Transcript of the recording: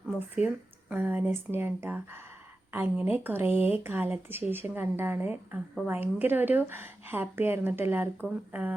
മുഫിയും നെസ്നിയാണ് കേട്ടോ. അങ്ങനെ കുറേ കാലത്തിന് ശേഷം കണ്ടാണ്. അപ്പോൾ ഭയങ്കര ഒരു ഹാപ്പി ആയിരുന്നു കേട്ടോ എല്ലാവർക്കും.